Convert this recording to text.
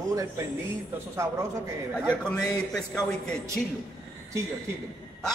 El pernil, todo eso sabroso que, ¿verdad? Ayer comí pescado y que chilo. Chillo, chillo.